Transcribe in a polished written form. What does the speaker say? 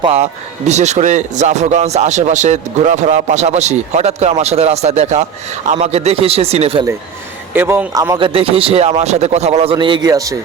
বিশেষ করে জাফরগঞ্জ আশেপাশে ঘোরাফেরা পাশাপাশি হঠাৎ করে আমার সাথে রাস্তায় দেখা, আমাকে দেখে সে চিনে ফেলে এবং আমাকে দেখে সে আমার সাথে কথা বলার জন্য এগিয়ে আসে।